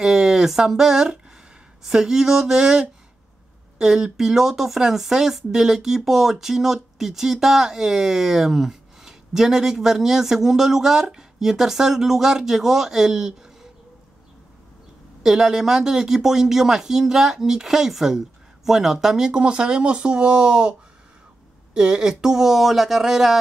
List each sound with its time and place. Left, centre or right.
0.0 s speech: centre
15.2 s speech: centre
21.7 s speech: centre